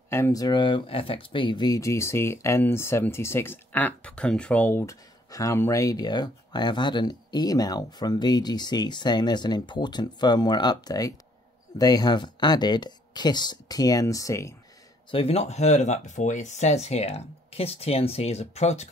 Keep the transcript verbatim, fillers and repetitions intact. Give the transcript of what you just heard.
M zero F X B V G C N seventy-six app controlled ham radio. I have had an email from V G C saying there's an important firmware update. They have added KISS T N C. So if you've not heard of that before, it says here, KISS T N C is a protocol